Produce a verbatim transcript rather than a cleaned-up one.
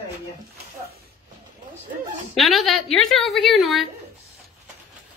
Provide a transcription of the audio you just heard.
No, no, that yours are over here, Nora.